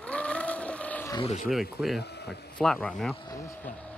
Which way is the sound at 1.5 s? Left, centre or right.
Centre.